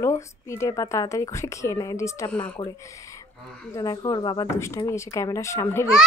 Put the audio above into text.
স্পিডে বা তাড়াতাড়ি করে খেয়ে নেয়, ডিস্টার্ব না করে। তো দেখো ওর বাবার দুষ্টামি এসে ক্যামেরার সামনে।